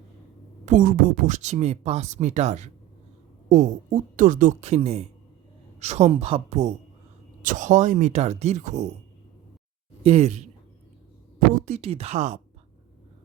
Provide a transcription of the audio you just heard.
পূর্ব পশ্চিমে 5 মিটার ও উত্তর দক্ষিণে সম্ভাব্য 6 মিটার দীর্ঘ। এর প্রতিটি ধাপ।